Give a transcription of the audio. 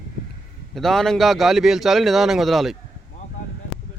నిదానంగా గాలి పీల్చాలి, నిదానంగా వదలాలి.